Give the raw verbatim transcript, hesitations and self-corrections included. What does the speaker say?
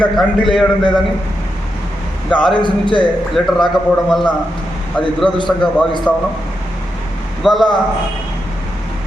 కంట్రీలు వేయడం లేదని, ఇంకా ఆర్ఎల్సీ నుంచే లెటర్ రాకపోవడం వలన అది దురదృష్టంగా భావిస్తా ఉన్నాం. ఇవాళ.